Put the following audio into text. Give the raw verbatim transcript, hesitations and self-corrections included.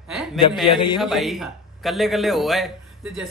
हैं? जब किया था ये भाई कल्ले कल्ले हुआ है।